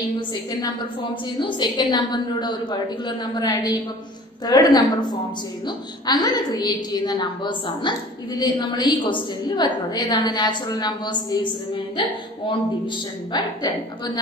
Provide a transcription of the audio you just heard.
ചെയ്യുമ്പോൾ second number form ചെയ്യുന്നു. Second നമ്പറിനോട് ഒരു particular number add ചെയ്യുമ്പോൾ third number form ചെയ്യുന്നു. അങ്ങനെ ക്രിയേറ്റ് ചെയ്യുന്ന നമ്പേഴ്സ് ആണ് ഇതിൽ നമ്മൾ ഈ ക്വസ്റ്റ്യനിൽ വരുന്നത്. ഏതാണ്? Natural numbers leaves remainder on division by 10. അപ്പൊ